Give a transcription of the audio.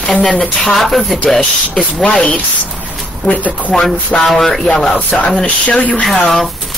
And then the top of the dish is white with the cornflower yellow. So I'm going to show you how.